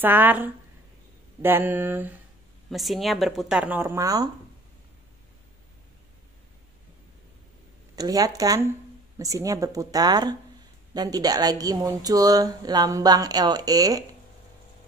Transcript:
Besar dan mesinnya berputar normal. Terlihat kan mesinnya berputar dan tidak lagi muncul lambang LE.